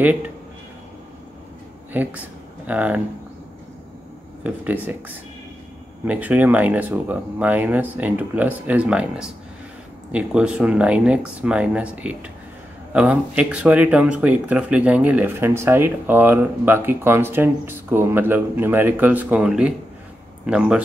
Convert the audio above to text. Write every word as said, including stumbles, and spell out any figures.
Eight x and fifty six. Make sure ये minus होगा, minus into plus is minus equals to nine x minus eight. अब हम x वाली terms को एक तरफ ले जाएंगे left hand side, और बाकी कॉन्स्टेंट्स को मतलब न्यूमेरिकल्स को ओनली नंबर्स।